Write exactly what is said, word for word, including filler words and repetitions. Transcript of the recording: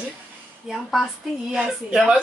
Yang pasti iya sih. Ya.